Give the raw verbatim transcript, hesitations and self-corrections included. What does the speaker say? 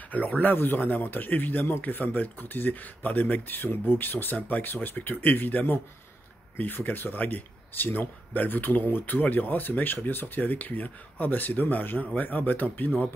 Alors là, vous aurez un avantage. Évidemment que les femmes veulent être courtisées par des mecs qui sont beaux, qui sont sympas, qui sont respectueux, évidemment. Mais il faut qu'elles soient draguées. Sinon, bah, elles vous tourneront autour, elles diront « Oh, ce mec, je serais bien sorti avec lui. Hein. Ah, bah, c'est dommage. Hein. Ouais, ah, bah, tant pis, non,